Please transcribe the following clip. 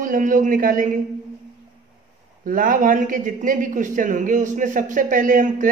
हम लोग निकालेंगे। लाभ हानि के जितने भी क्वेश्चन होंगे उसमें सबसे पहले हम क्रय।